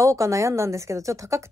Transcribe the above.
おうか悩んだんですけど、ちょっと高く